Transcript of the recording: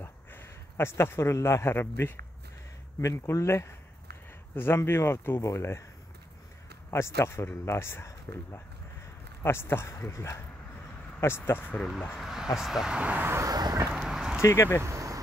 अस्तगफिरुल्लाह रब्बी मिन कुल्ले ज़म्बी व अतूबु इलैह। अस्तगफिरुल्लाह, अस्तगफिरुल्लाह, अस्तगफिरुल्लाह, अस्तगफिरुल्लाह, अस्तगफिरुल्लाह। ठीक है फिर।